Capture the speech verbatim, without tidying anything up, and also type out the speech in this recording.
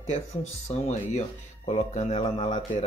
Qualquer função aí, ó, colocando ela na lateral.